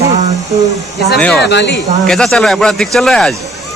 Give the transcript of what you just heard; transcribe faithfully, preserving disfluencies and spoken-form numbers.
नहीं हुआ। कैसा चल रहा है? पूरा ठीक चल रहा है आज?